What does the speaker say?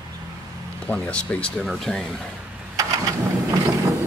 Plenty of space to entertain.